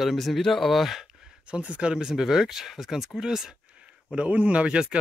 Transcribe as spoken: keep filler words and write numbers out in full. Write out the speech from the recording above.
Gerade ein bisschen wieder, aber sonst ist gerade ein bisschen bewölkt, was ganz gut ist. Und da unten habe ich jetzt gerade